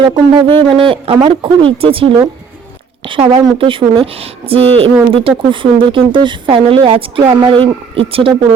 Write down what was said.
এরকমভাবে মানে আমার খুব ইচ্ছে ছিল সবার মুখে শুনে যে মন্দিরটা খুব সুন্দর, কিন্তু ফাইনালি আজকে আমার এই ইচ্ছেটা পূরণ।